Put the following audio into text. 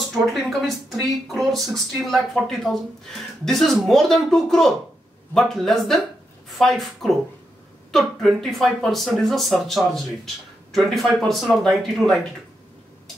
Total income is 3 crore 16 lakh 40,000. This is more than 2 crore but less than 5 crore. So 25% is a surcharge rate. 25% of 92 92.